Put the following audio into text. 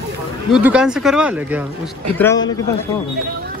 वो दुकान से करवा ले क्या? उस खुदरा वाले के पास होगा।